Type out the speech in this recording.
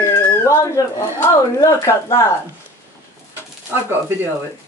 Wonderful. Oh, look at that. I've got a video of it.